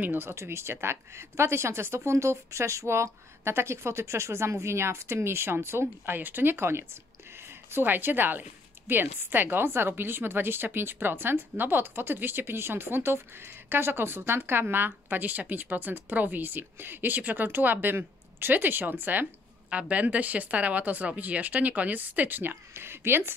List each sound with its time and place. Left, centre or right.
0.0 s speech: right